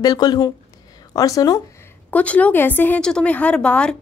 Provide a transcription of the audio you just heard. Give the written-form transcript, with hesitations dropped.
बिल्कुल हूँ। और सुनो, कुछ लोग ऐसे हैं जो तुम्हें हर बार।